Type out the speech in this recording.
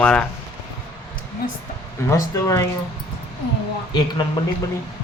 મારા. મસ્ત. મસ્ત બનાવ્યો. એક નંબર નહીં બની.